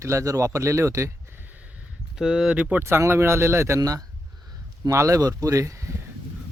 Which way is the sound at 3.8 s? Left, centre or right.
Right.